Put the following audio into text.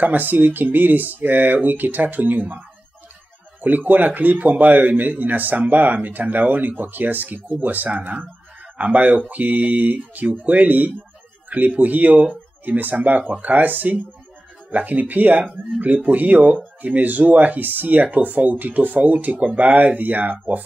Kama si wiki mbili, wiki tatu nyuma, kulikuwa na klipu ambayo inasambaa mitandaoni kwa kiasi kikubwa sana, ambayo kiukweli klipu hiyo imesambaa kwa kasi, lakini pia klipu hiyo imezua hisia tofauti tofauti kwa baadhi ya.